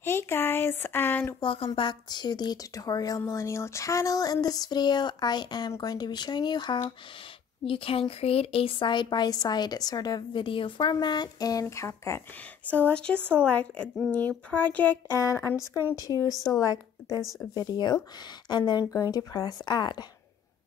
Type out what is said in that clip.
Hey guys, and welcome back to the Tutorial Millennial channel. In this video, I am going to be showing you how you can create a side-by-side sort of video format in CapCut. So let's just select a new project, and I'm just going to select this video and then going to press add.